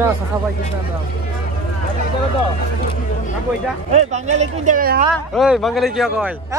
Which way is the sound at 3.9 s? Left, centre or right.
Right.